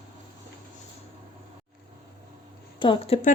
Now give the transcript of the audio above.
Так, тепер.